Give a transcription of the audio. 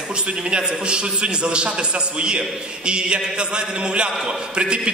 Я хочу сьогодні мінятися, я хочу сьогодні залишати все своє. І як те, знаєте, немовлятко, прийти під